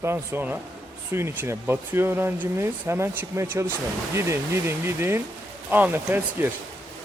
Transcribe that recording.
Sonra suyun içine batıyor öğrencimiz. Hemen çıkmaya çalışmayın. Gidin, gidin, gidin. Al nefes, gir.